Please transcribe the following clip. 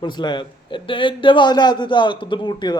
മനസ്സിലായോ? എന്റെ വാതിലകത്ത് അകത്തുനിന്ന് പൂട്ടിയതാ.